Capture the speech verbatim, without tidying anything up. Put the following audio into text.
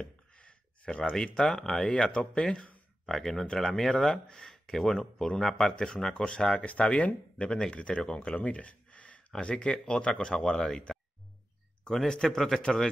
Cerradita, ahí a tope, para que no entre la mierda. Que bueno, por una parte es una cosa que está bien, depende del criterio con que lo mires. Así que otra cosa guardadita. Con este protector del